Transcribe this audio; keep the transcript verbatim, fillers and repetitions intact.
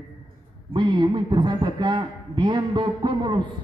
Muy, muy interesante acá, viendo cómo los